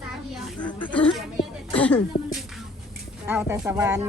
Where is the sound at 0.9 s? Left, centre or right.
Centre.